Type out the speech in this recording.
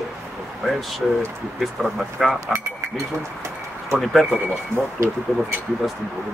Δομές, οι οποίες πραγματικά αναβαθμίζουν στον υπέρτατο βαθμό το επίπεδο φροντίδας που μπορούμε.